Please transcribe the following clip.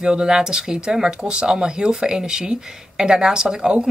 Wilde laten schieten. Maar het kostte allemaal heel veel energie. En daarnaast had ik ook